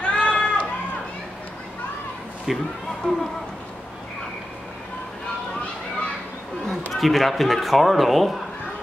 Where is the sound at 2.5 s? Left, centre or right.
Centre.